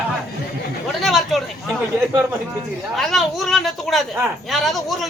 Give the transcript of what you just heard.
உடனே வர சொல்றேன். எங்க ஏறி வர மாதிரி பேசிக்கிறியா? அதெல்லாம் ஊர்ல நிறுத்த கூடாது. யாராவது ஊர்ல.